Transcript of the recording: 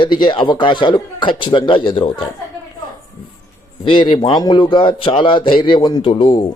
ఎదిగే అవకాశాలు ఖచ్చితంగా ఎదురవుతాయి. వీరి మామూలుగా చాలా ధైర్యవంతులు.